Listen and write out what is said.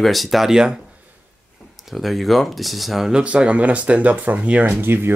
Universitaria. So there you go. This is how it looks like. I'm gonna stand up from here and give you